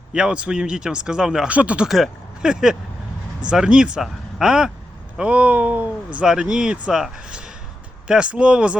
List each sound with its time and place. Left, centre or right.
0.1 s speech: centre
1.9 s speech: centre
8.0 s speech: centre